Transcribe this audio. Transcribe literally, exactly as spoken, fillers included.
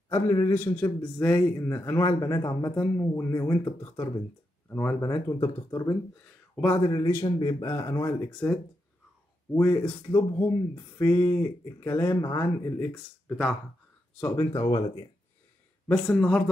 قبل ال relationship إزاي ان أنواع البنات عامة وإن وانت بتختار بنت، أنواع البنات وانت بتختار بنت. وبعد ال relation بيبقى أنواع الاكسات واسلوبهم في الكلام عن ال ex بتاعها، سواء بنت أو ولد يعني. بس النهارده.